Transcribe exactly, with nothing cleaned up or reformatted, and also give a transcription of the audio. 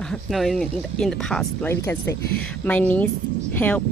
No, in, in the past, like we can say, my niece help.